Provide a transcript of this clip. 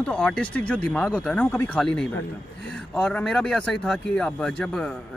तो आर्टिस्टिक जो दिमाग होता है ना, वो कभी खाली नहीं बैठता। और मेरा भी ऐसा ही था कि अब जब